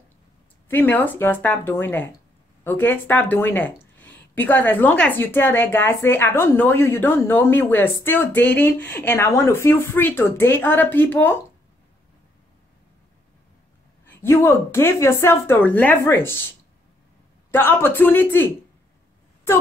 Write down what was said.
Females, y'all stop doing that. Okay? Stop doing that. Because as long as you tell that guy, say, I don't know you, you don't know me, we're still dating, and I want to feel free to date other people, you will give yourself the leverage, the opportunity to